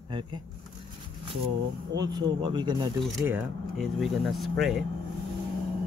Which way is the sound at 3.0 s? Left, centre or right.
Centre.